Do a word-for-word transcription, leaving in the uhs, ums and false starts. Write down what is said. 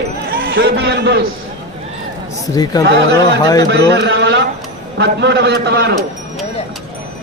KBN bulls. Srikanth గారు, hi bro. రావాలా? పదమూడవ జత వారు.